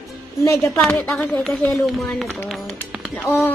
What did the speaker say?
Medyo pangit na kasi luma na to. Oo.